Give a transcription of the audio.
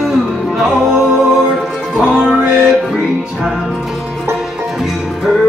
Lord, for every time you heard.